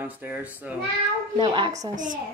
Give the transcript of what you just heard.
Downstairs, so No access.